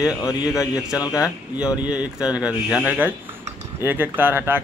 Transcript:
ये और ये गाइस एक चैनल का है, ये और ये एक चैनल का है। ध्यान रखें गाइस, एक एक तार हटा।